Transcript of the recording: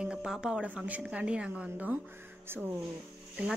எங்கள் பாப்பாவோட ஃபங்க்ஷனுக்காண்டி நாங்கள் வந்தோம். ஸோ எல்லா.